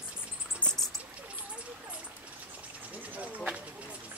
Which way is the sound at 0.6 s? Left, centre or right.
Left.